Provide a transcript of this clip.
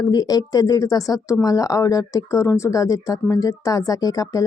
अगदी 1 ते 1.5 तासात तुम्हाला ऑर्डर ते करून सुद्धा देतात, म्हणजे ताजा केक आपल्याला.